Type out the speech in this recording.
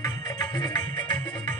(no speech)